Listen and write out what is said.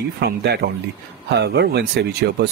From that only. However, when SEBI chairperson